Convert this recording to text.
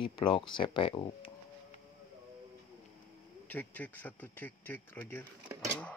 Blok CPU. Cek cek satu cek cek Roger.